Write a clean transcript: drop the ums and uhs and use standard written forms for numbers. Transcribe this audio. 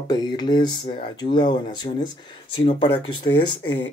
Pedirles ayuda o donaciones, sino para que ustedes